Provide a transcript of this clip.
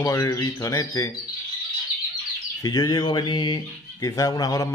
Como habéis visto en este, si yo llego a venir quizás unas horas más.